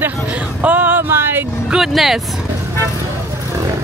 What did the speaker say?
Oh my goodness.